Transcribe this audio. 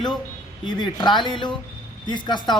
ఇది ట్రాలీలు తీసుకొస్తా.